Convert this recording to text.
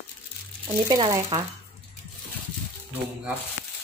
อันนี้เป็นอะไรคะ นมครับ